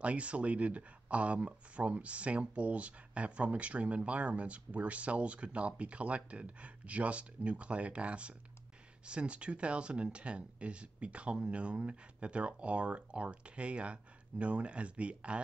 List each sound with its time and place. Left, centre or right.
0.0 s speech: right